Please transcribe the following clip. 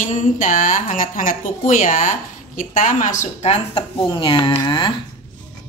Udah hangat-hangat kuku ya. Kita masukkan tepungnya.